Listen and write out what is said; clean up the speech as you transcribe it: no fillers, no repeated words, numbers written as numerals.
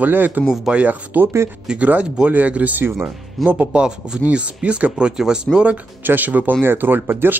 Позволяет ему в боях в топе играть более агрессивно. Но, попав вниз списка против восьмерок, чаще выполняет роль поддержки.